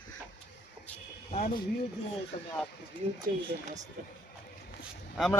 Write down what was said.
આનું વ્યૂ જુઓ તમે, આખું વ્યૂ કેવું છે મસ્ત. હમણાં.